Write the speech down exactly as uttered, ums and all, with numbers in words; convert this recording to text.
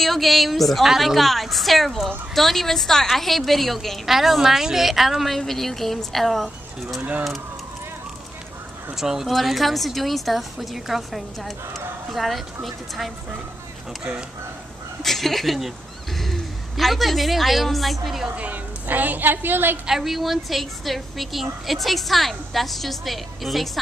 Video games, oh my god, it's terrible. Don't even start. I hate video games. I don't mind Oh, shit. it. I don't mind video games at all. She's going down. What's wrong with the But when it comes video games? to doing stuff with your girlfriend, you gotta, you gotta make the time for it. Okay. What's your opinion? I You don't play video just, I don't games. like video games. I, I feel like everyone takes their freaking... It takes time. That's just it. It Really? takes time.